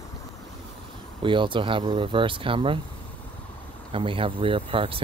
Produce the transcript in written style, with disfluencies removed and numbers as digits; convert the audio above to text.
We also have a reverse camera, and we have rear park.